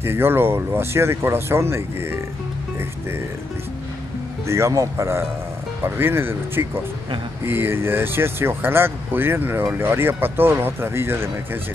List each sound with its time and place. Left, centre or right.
0.0 s speech: right
4.5 s speech: right